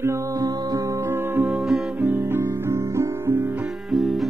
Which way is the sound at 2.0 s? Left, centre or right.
Right.